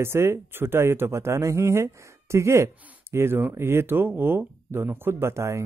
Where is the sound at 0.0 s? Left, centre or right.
Right.